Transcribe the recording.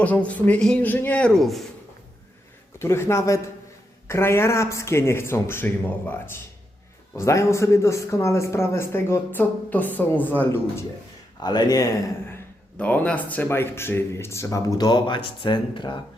W sumie inżynierów, których nawet kraje arabskie nie chcą przyjmować. Bo zdają sobie doskonale sprawę z tego, co to są za ludzie. Ale nie, do nas trzeba ich przywieźć, trzeba budować centra.